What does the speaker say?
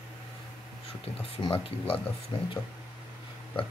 Deixa eu tentar filmar aqui o lado da frente, ó. Pra